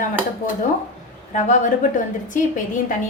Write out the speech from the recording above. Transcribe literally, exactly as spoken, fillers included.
மட்டும் போதும். ரவா வறுபட்டு வந்துருச்சு. இப்போ இதையும் தனியாக.